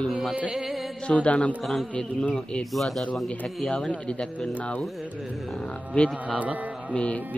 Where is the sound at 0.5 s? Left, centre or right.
Centre.